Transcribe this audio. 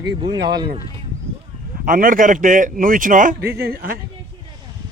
ఈ భూమి కావాలన్నాడు. అన్నాడు కరెక్టే, నువ్వు ఇచ్చినావా? రీజన్.